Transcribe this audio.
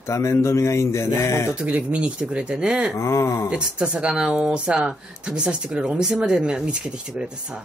た面倒見がいいんだよね。いや、ほんと時々見に来てくれてね。うん。で、釣った魚をさ、食べさせてくれるお店まで見つけてきてくれてさ。